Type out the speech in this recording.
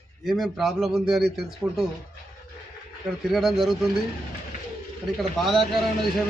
ఏమేం ప్రాబ్లం ఉంది అని తెలుసుకుంటూ ఇక్కడ తిరగడం జరుగుతుంది. కానీ ఇక్కడ బాధాకరమైన విషయం.